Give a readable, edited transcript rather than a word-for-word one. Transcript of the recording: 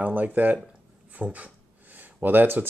Like that. Well, that's what's